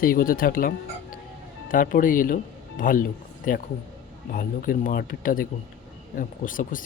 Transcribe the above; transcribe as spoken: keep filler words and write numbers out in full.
এগোতে থাকলাম। তারপরে এলো ভাল্লুক। দেখো ভাল্লুকের মারপিটটা দেখুন, কোস্তাকুস্তি।